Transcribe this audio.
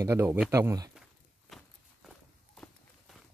Người ta đổ bê tông rồi.